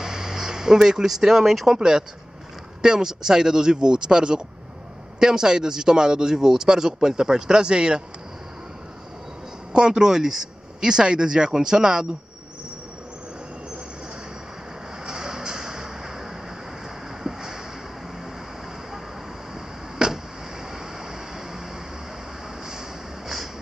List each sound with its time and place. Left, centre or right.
0.0 s speech: centre
1.8 s a man's voice: centre
9.7 s a man's voice: centre
15.0 s a sound: centre
20.0 s vehicle: centre
22.7 s a sound: centre